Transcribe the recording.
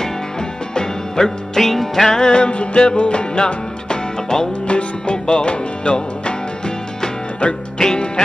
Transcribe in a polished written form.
13 times the devil knocked upon this poor boy's door. 13.